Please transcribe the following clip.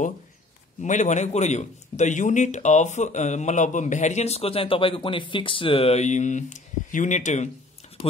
मैले भनेको कुरो यो, the unit of मतलब भेरिएन्सको चाहिँ तपाईँको कुनै फिक्स युनिट।